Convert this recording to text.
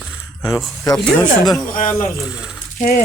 Yok. Yaptığın şunda. Ayarlarız onları. He.